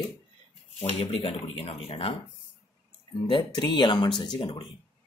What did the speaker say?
உங்களுக்கு எப்படி கண்டுபிடிக்கணும் அப்படின்னா, இந்த த்ரீ எலமெண்ட்ஸ் வச்சு கண்டுபிடிக்கணும்.